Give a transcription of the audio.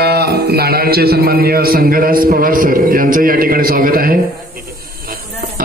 नाणारचे सन्माननीय संघराज पवार सर यांचं या ठिकाणी स्वागत आहे.